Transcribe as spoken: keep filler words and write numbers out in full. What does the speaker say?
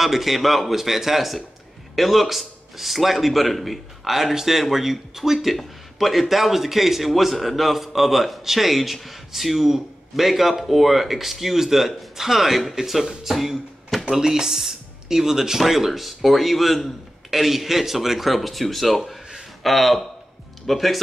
It came out was fantastic. It looks slightly better to me. I understand where you tweaked it, but if that was the case, it wasn't enough of a change to make up or excuse the time it took to release even the trailers or even any hints of an Incredibles two. So, uh, but Pixar